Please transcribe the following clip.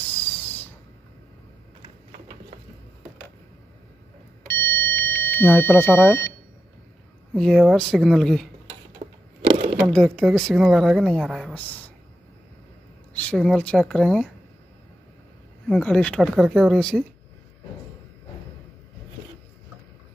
यहाँ प्लस आ रहा है, ये वायर सिग्नल की। अब देखते हैं कि सिग्नल आ रहा है कि नहीं आ रहा है। बस सिग्नल चेक करेंगे गाड़ी स्टार्ट करके और एसी।